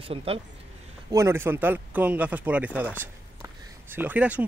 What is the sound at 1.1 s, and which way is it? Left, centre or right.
Speech, centre.